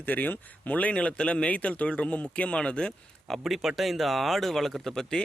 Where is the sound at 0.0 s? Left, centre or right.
Left.